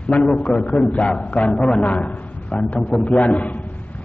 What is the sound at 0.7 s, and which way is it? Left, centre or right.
A man's voice, left.